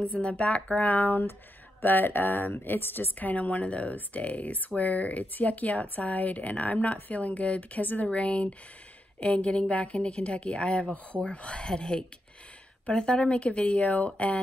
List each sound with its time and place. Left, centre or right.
0.0 s a woman's voice: left